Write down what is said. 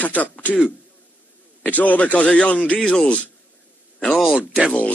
Cut up too. It's all because of yon diesels. They're all devils.